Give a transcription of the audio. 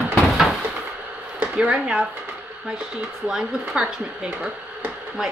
Here I have my sheets lined with parchment paper, my